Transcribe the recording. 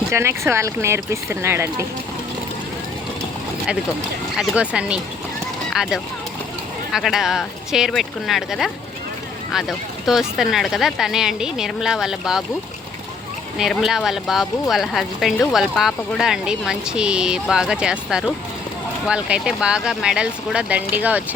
Genex వాళ్ళకి నేర్పిస్తున్నాడండి. అదిగో అదిగో సన్నీ, అదో అక్కడ చైర్ పెట్టుకున్నాడు కదా, అదో తోస్తున్నాడు కదా, తనే అండి నిర్మలా వాళ్ళ బాబు. నిర్మలా వాళ్ళ బాబు, వాళ్ళ హస్బెండ్, వాళ్ళ పాప కూడా అండి మంచి బాగా చేస్తారు. వాళ్ళకైతే బాగా మెడల్స్ కూడా దండిగా వచ్చాయి.